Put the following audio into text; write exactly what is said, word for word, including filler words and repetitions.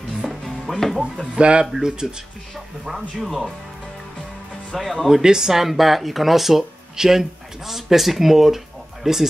Via Bluetooth. With this soundbar, you can also change specific mode. This is